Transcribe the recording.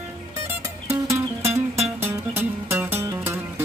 (no speech)